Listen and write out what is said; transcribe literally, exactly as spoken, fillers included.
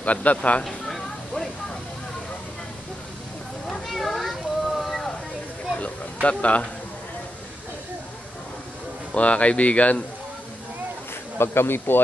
At that, ha. Look at that, ha. Mga kaibigan, pag kami po.